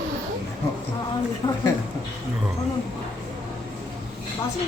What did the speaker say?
아, 아니요. 저는 맛있는.